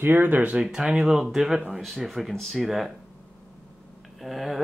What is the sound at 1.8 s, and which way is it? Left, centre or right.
Speech, centre.